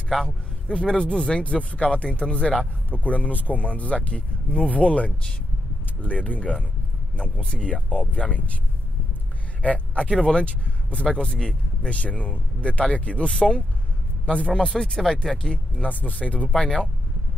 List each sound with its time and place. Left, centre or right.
0.1 s a man's voice: centre
0.7 s speech: centre; by 6.5 s left
7.2 s speech: left
7.9 s speech: left
9.6 s speech: left; by 15.5 s centre
15.5 s speech: left
16.6 s speech: centre